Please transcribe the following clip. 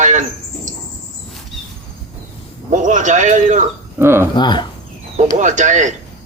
นั่นบ่พอใจแล้วพี่น้อง เออ บ่พอใจ